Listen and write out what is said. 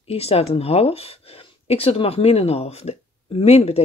Hier staat een half. X tot de macht min een half. De min betekent